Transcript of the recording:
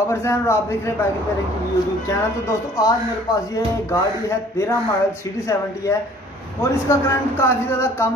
और आप देख रहे हैं bike repairing YouTube channel. तो दोस्तों आज मेरे पास ये गाड़ी है 13 मॉडल CD70 है और इसका करंट काफ़ी ज़्यादा कम।